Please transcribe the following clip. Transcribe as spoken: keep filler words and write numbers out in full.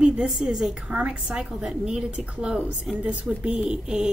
This is a karmic cycle that needed to close, and this would be a